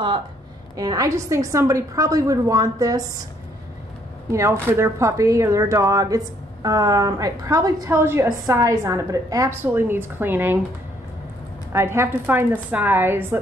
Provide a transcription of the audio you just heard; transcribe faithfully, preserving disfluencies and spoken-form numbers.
Up. And I just think somebody probably would want this, you know, for their puppy or their dog. It's um, it probably tells you a size on it, but it absolutely needs cleaning. I'd have to find the size. Let's